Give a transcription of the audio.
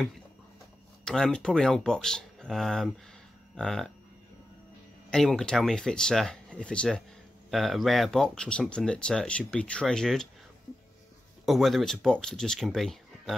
It's probably an old box. Anyone can tell me if it's a rare box or something that should be treasured, or whether it's a box that just can be